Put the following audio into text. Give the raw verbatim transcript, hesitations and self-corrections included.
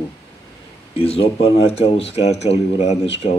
Iz opanaka uskakali u radnička.